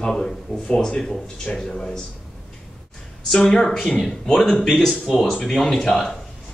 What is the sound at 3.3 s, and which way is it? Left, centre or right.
A man's voice, centre.